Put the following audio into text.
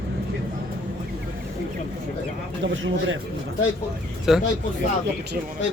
Dobar ćemo bref. Co? Daj postawić.